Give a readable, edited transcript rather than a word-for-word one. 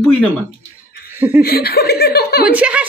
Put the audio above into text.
लुबैयो नामा? मोनसे।